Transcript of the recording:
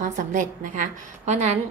ความสำเร็จนะคะ เพราะนั้น